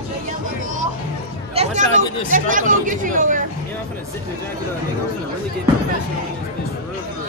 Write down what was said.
That's not gonna get you nowhere. Yeah, I'm finna zip the jacket up, nigga. I'm finna really get professional in this bitch for real, for real.